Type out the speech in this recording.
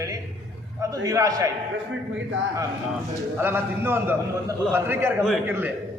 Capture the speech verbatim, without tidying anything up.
ಹೇಳಿ ಅದು ನಿರಾಶೆ ಆಯಿತು. ಪ್ರೆಸ್ ಮೀಟ್ ಮುಗೀತಾ? ಅಲ್ಲ, ಮತ್ತೆ ಇನ್ನೂ ಒಂದು ಪತ್ರಿಕೆಯವ್ರ ಗಮನಕ್ಕಿರ್ಲಿ.